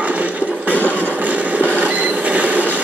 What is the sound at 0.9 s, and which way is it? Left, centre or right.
Train, right.